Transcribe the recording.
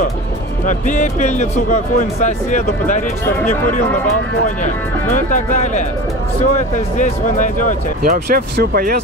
На пепельницу какую-нибудь соседу подарить, чтобы не курил на балконе. Ну и так далее. Все это здесь вы найдете. Я вообще всю поездку